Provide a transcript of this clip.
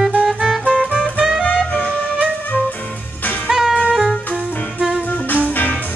(no speech)